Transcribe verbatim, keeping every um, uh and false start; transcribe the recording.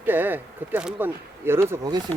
때 그때 한번 열어서 보겠습니다.